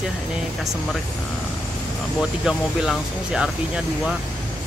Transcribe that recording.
Ya, ini customer bawa 3 mobil langsung, CR-V-nya 2.